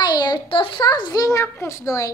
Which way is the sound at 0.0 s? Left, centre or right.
Left.